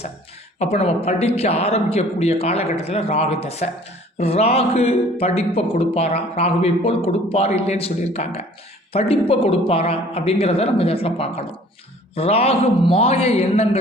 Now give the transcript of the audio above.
அப்போ நம்ம படிக்க ஆரம்பிக்கக்கூடிய காலகட்டத்தில் ராகு தசை. ராகு படிப்பை கொடுப்பாரா? ராகுவை போல் கொடுப்பார் இல்லைன்னு சொல்லியிருக்காங்க. படிப்பை கொடுப்பாரா அப்படிங்கிறத நம்ம இந்த இடத்துல பார்க்கணும். ராகு மாய எண்ணங்கள்.